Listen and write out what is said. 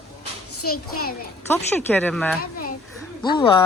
Şekeri. Top şekeri mi? Evet. Bu var.